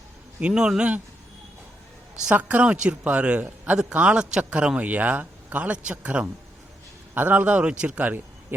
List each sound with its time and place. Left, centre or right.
0.3 s a man's voice: centre
2.3 s a man's voice: centre